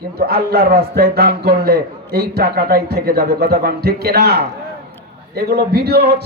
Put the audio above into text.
কিন্তু আল্লাহর রাস্তায় দান করলে এই টাকাটাই থেকে যাবে। কথা কন ঠিক কিনা? এগুলো ভিডিও হচ্ছে।